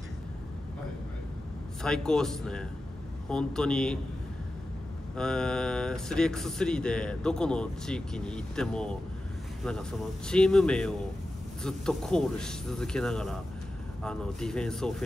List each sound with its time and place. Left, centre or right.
1.8 s speech: centre
5.1 s speech: centre